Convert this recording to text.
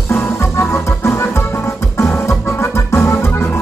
(no speech)